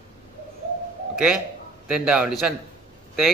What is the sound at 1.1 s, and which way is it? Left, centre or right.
A man's voice, centre.